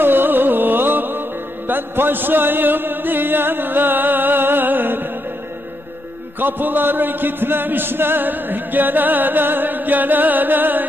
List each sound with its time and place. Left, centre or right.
0.0 s music: right
1.7 s chant: right
6.4 s music: right